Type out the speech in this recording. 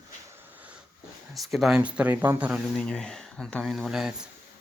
Скидаємо старий бампер алюмінієвий, вон там він валяється.